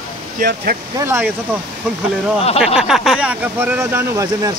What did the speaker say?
तिहार ठ्याक्कै लागेछ त फुल फुलेर। त्यही आँखा परेर जानुभएछ मेयर।